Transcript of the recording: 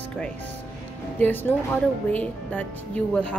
Christ. There's no other way that you will have.